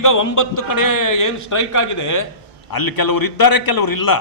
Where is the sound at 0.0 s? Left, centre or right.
Left.